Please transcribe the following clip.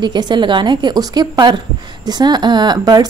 तरीके से लगाना है कि उसके पर, जिस तरह बर्ड्स।